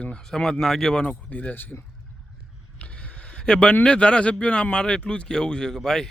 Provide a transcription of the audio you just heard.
સમાજના આગેવાનો કૂદી રહ્યા છે. એ બંને ધારાસભ્યોને મારે એટલું જ કહેવું છે કે ભાઈ.